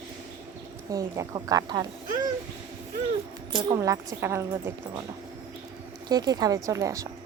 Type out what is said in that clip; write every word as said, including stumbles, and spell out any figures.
এই দেখো কাঁঠাল, কীরকম লাগছে কাঁঠালগুলো দেখতে বলো। কে কে খাবে চলে আসো।